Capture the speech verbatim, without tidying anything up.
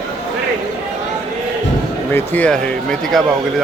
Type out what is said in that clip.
मेथी आहे. मेथी काय भाव गेली?